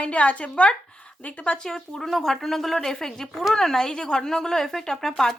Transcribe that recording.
আছে, বাট দেখতে পাচ্ছি ওই পুরনো ঘটনাগুলোর এফেক্ট, যে পুরনো না, এই যে ঘটনাগুলোর এফেক্ট আপনার।